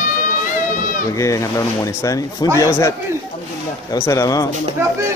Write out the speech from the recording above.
Wenge ngarila no muonesani. Fundi ya uza. Ya usalama.